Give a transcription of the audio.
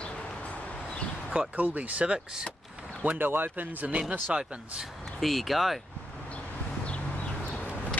Quite cool, these Civics. Window opens and then this opens. There you go.